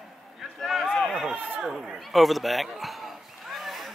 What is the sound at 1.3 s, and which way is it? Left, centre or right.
Run, right.